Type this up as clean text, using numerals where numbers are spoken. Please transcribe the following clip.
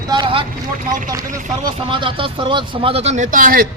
हा किनवट माहूर तालुक्यातील सर्व समाजाचा नेता आहेत.